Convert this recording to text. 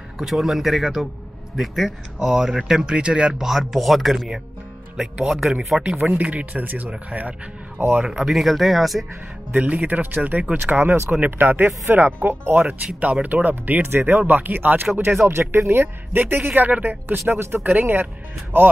कुछ और मन करेगा तो देखते हैं। और टेम्परेचर यार बाहर बहुत गर्मी है, लाइक बहुत गर्मी, 41 डिग्री सेल्सियस हो रखा है यार। और अभी निकलते हैं यहाँ से, दिल्ली की तरफ चलते हैं, कुछ काम है उसको निपटाते हैं, फिर आपको और अच्छी ताबड़तोड़ अपडेट्स देते हैं। और बाकी आज का कुछ ऐसा ऑब्जेक्टिव नहीं है, देखते हैं कि क्या करते हैं, कुछ ना कुछ तो करेंगे यार। और।